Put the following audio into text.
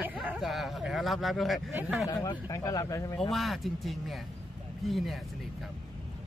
จะโอเครับแล้วด้วย แสดงว่าท่านก็รับแล้วใช่ไหม เพราะว่าจริง ๆ เนี่ย พี่เนี่ยสนิทกับ